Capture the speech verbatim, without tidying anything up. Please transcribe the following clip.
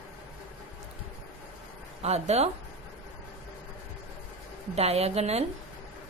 Other diagonal